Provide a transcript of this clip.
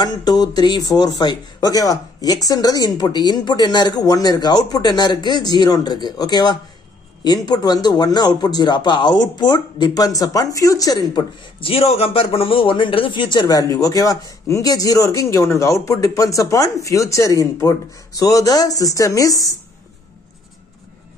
1 2 3 4 5. ஓகேவா? எக்ஸ்ன்றது input. Input என்ன இருக்கு? 1 இருக்கு. அவுட்புட் என்ன இருக்கு? 0 இருக்கு. ஓகேவா? இன்புட் வந்து 1, அவுட்புட் 0. அப்போ output depends upon future input. 0 compare பண்ணும்போது 1ன்றது ஃபியூச்சர் வேல்யூ. ஓகேவா? இங்கே 0 இருக்கு, இங்கே 1 இருக்கு. Output depends upon future input. So the system is